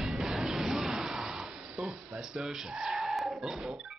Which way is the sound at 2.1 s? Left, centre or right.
Centre.